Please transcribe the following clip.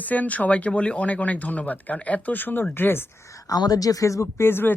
সবাইকে বলি অনেক অনেক ধন্যবাদ, কারণ এত সুন্দর ড্রেস আমাদের যে ফেসবুক পেজ রয়েছে।